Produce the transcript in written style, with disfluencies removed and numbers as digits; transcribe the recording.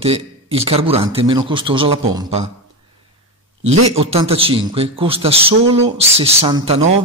Il carburante meno costoso alla pompa. L'E85 costa solo 69